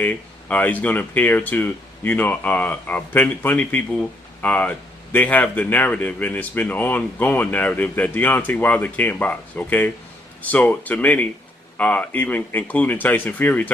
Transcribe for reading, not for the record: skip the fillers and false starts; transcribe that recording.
He's going to appear to, you know, plenty people, they have the narrative, and it's been the ongoing narrative that Deontay Wilder can't box, okay? So to many, even including Tyson Fury.